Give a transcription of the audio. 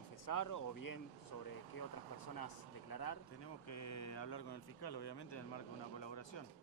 Confesar o bien sobre qué otras personas declarar. Tenemos que hablar con el fiscal, obviamente, en el marco de una colaboración.